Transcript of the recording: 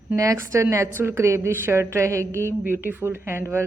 Next natural crepe دی shirt رہے گی، beautiful hand work.